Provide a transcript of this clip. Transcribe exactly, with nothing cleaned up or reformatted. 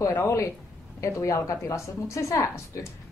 Koira oli etujalkatilassa, mutta se säästyi.